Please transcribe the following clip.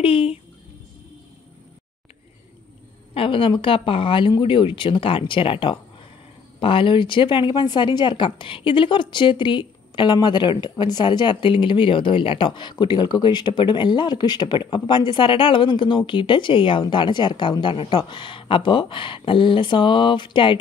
അപ്പോൾ നമുക്ക് ആ പാലും കൂടി ഒഴിച്ചൊന്ന് കാണിച്ചു തരാം കേട്ടോ. പാലൊഴിച്ച് വേണമെങ്കിൽ പഞ്ചസാരയും ചേർക്കാം. ഇതിൽ കുറച്ച് ഇത്തിരി ഇളം മധുരമുണ്ട്. പഞ്ചസാര ചേർത്തില്ലെങ്കിലും വിരോധമില്ല കേട്ടോ. കുട്ടികൾക്കൊക്കെ ഇഷ്ടപ്പെടും, എല്ലാവർക്കും ഇഷ്ടപ്പെടും. അപ്പോൾ പഞ്ചസാരയുടെ അളവ് നിങ്ങൾക്ക് നോക്കിയിട്ട് ചെയ്യാവുന്നതാണ്, ചേർക്കാവുന്നതാണ് കേട്ടോ. അപ്പോൾ നല്ല സോഫ്റ്റായിട്ട്.